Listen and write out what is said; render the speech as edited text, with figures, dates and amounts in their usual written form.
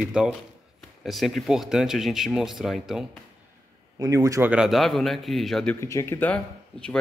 E tal. É sempre importante a gente mostrar. Então, unir o útil ao agradável, né? Que já deu o que tinha que dar. A gente vai.